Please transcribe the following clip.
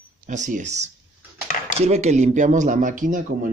Así es. Sirve que limpiamos la máquina como en